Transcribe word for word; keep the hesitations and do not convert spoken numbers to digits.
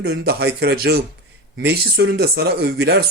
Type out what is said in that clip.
Önünde haykıracağım. Meclis önünde sana övgüler.